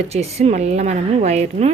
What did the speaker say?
వచ్చేసి మళ్ళీ మనము వైర్ను.